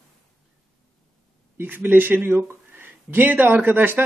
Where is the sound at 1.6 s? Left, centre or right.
Right.